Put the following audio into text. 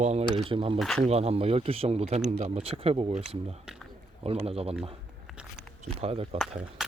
어항을 지금 한번 중간 한번 12시 정도 됐는데 한번 체크해 보고 있습니다. 얼마나 잡았나 좀 봐야 될 것 같아요.